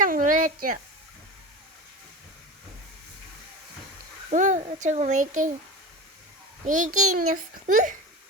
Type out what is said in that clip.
놀랬죠? 저거 외계인이었어. 으!